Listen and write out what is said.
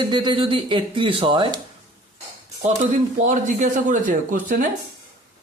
ডেটে যদি 31 হয়, কতদিন পর জিজ্ঞাসা করেছে কোশ্চেনে?